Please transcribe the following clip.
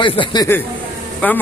Vamos.